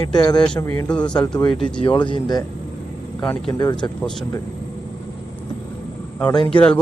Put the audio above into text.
ഏകദേശം വീണ്ടും ഒരു സ്ഥലത്ത് പോയിട്ട് ജിയോളജീന്റെ കാണിക്കേണ്ട ഒരു ചെക്ക് പോസ്റ്റ് ഉണ്ട്. അവിടെ എനിക്കൊരു അത്ഭുതം.